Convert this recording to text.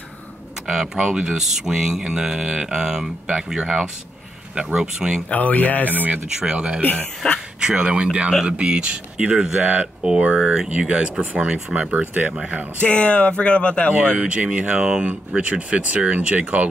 Probably the swing in the back of your house. That rope swing. Oh, yes. And then we had the trail that went down to the beach. Either that or you guys performing for my birthday at my house. Damn, I forgot about that one. You, Jamie Helm, Richard Fitzer, and Jay Caldwell.